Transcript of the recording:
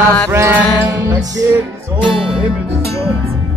Friends. That kid, he's old. Image is good.